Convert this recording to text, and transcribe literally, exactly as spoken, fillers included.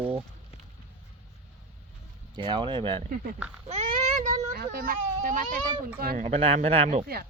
แก้วเลยแบบนี้ มาเดี๋ยวหนู เอาไปมัดไปมัดใส่ต้นผุนก่อน อืมเอาไปลามไปลามลูก เสือก